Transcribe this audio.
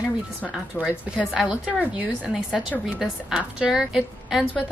I'm gonna read this one afterwards because I looked at reviews and they said to read this after It Ends With